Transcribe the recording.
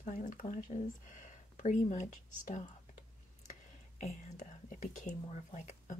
Violent clashes pretty much stopped. And it became more of like a